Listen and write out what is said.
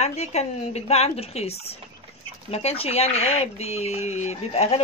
عندي كان بيتباع عندي رخيص، ما كانش يعني إيه بيبقى غالي.